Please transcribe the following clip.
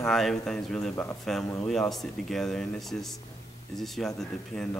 How everything's really about family. We all sit together, and it's just you have to depend.